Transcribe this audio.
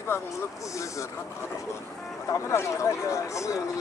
一般我们过去的时候，他打不到，打不到。他没有那个。